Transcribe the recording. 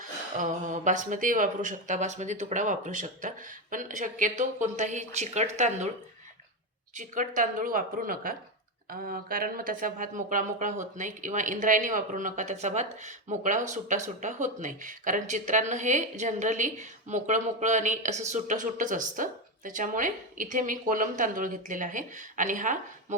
बासमती वापरू शकता, बासमती तुकडा वापरू शकता, पण शक्यतो कोणताही चिकट तांदूळ वापरू नका, कारण मग त्याचा भात मोकळा मोकळा होत नाही. किंवा इंद्रायणी वापरू नका, त्याचा भात मोकळा सुट्टा सुट्टा होत नाही. कारण चित्रान्न हे जनरली मोकळं मोकळं आणि असं सुटं सुटंच असतं. त्याच्यामुळे इथे मी कोलम तांदूळ घेतलेला आहे आणि हा.